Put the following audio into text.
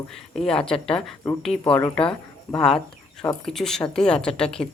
এই আচারটা রুটি, পরোটা, ভাত সব কিছুর সাথেই আচারটা খেতে।